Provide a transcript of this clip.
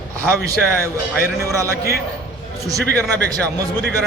हा विषय ऐरणीवर आला की सुशोभीकरणापेक्षा मजबूतीकरण.